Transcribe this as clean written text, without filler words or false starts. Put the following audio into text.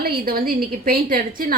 இதை வந்து இன்றைக்கி பெயிண்ட் அடித்து நான்.